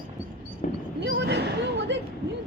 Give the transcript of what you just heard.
New को देख, new को देख, न्यू।